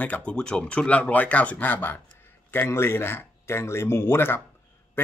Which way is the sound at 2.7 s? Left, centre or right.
Left.